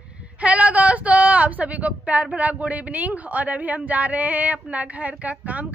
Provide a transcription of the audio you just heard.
Hello दोस्तों, आप सभी को प्यार भरा गुड इवनिंग। और अभी हम जा रहे हैं अपना घर का काम।